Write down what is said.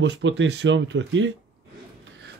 Os potenciômetros aqui.